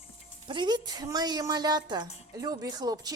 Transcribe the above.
Привіт, мої малята, любі хлопчики.